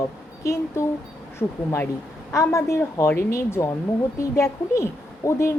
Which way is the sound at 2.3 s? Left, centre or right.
Left.